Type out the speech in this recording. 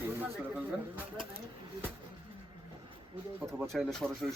Inbox করে ফেলবেন, অথবা চাইলে সরাসরি।